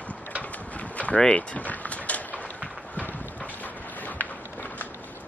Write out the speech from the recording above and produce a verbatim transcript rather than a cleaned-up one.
Great.